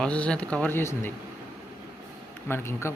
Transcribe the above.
Losses అయితే cover చేసింది. మనకి ఇంకా.